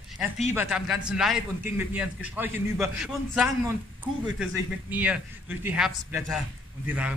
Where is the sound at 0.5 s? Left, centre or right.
Centre.